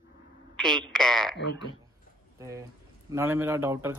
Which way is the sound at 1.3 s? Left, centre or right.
Left.